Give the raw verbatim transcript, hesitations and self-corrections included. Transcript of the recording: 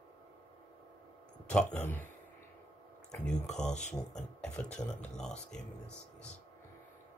Tottenham, Newcastle and Everton at the last game of the season.